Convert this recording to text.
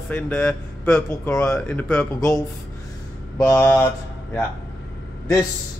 In the purple Golf. But yeah, this.